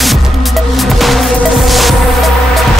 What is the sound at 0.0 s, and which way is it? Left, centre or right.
Music, centre.